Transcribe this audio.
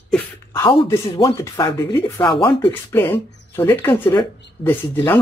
If how this is 135 degree, if I want to explain, so let's consider this is the lung.